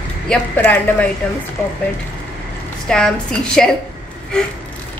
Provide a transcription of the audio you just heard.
Yep, random items, pop it, stamp, seashell.